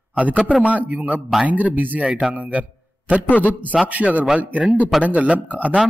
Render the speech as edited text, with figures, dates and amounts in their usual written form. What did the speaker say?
அதுக்கப்புறமா இவங்க பயங்கர பிஸி ஆயிட்டாங்க. தற்போது சாக்ஷி அகர்வால் 2 படங்கள்ல கதாநாயகியாக.